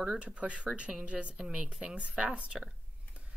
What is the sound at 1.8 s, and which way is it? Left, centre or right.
Speech, right.